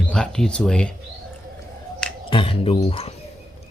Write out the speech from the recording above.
พระที่สวย ดู